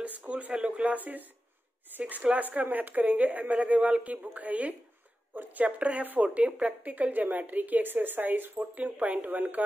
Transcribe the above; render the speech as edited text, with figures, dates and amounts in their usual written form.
School fellow classes 6 class का math करेंगे। ML Agarwal की बुक है ये और चैप्टर है 14 प्रैक्टिकल ज्योमेट्री की एक्सरसाइज 14.1 का।